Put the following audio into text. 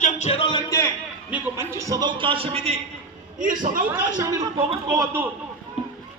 చేరాలంటే మీకు మంచి సదవకాశం ఇది. ఈ సదవకాశం మీరు పోగొట్టుకోవద్దు.